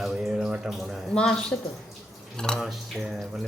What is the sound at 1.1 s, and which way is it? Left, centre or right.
Speech, centre.